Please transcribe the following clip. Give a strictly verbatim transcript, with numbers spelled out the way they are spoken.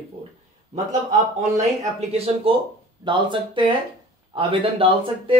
मतलब आप online application को डाल सकते हैं, आवेदन डाल सकते हैं।